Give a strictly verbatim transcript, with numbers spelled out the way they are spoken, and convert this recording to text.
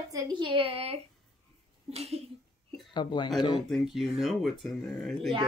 What's in here? A blanket. I don't think you know what's in there. I think Yeah.